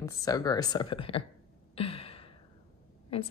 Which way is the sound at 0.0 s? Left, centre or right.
Centre.